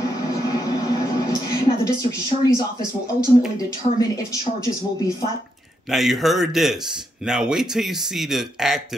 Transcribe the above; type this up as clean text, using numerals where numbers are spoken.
Now, the district attorney's office will ultimately determine if charges will be filed. Now, you heard this. Now, wait till you see the active.